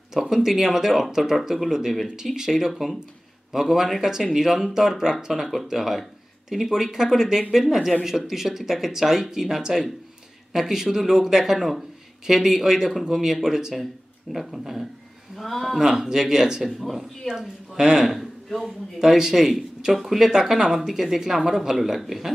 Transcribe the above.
তখন তিনি আমাদের অর্থ টর্থগুলো দেবেন। ঠিক সেই রকম ভগবানের কাছে নিরন্তর প্রার্থনা করতে হয়। তিনি পরীক্ষা করে দেখবেন না যে আমি সত্যি সত্যি তাকে চাই কি না চাই, নাকি শুধু লোক দেখানো খেলি, ওই দেখুন ঘুমিয়ে পড়েছে, দেখুন, হ্যাঁ না জেগে আছেন, হ্যাঁ, তাই সেই চোখ খুলে তাকান আমার দিকে, দেখলে আমারও ভালো লাগবে। হ্যাঁ।